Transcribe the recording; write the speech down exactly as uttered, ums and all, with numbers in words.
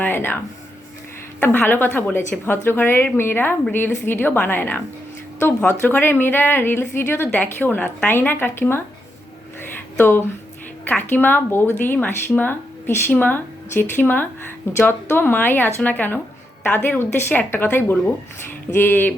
না। তা ভালো কথা বলেছে, ভদ্রঘরের মেয়েরা রিলস ভিডিও বানায় না। তো ভদ্রঘরের মেয়েরা রিলস ভিডিও তো দেখেও না, তাই না কাকিমা? তো কাকিমা, বৌদি, মাসিমা, পিসিমা, জেঠিমা, যত মাই আছো না কেন, তাদের উদ্দেশ্যে একটা কথাই বলবো যে।